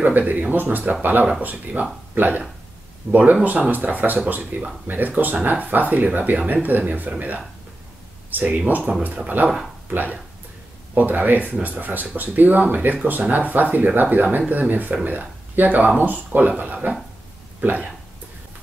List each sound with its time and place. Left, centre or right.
0.0 s speech: right